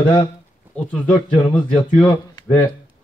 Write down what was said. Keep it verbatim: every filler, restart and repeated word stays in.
Burada otuz dört canımız yatıyor ve